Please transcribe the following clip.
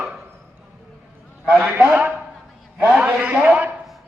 काय लिहितात? ह्या देशात.